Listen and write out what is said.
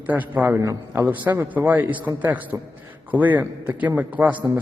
Теж правильно, але все випливає із контексту. Коли такими класними.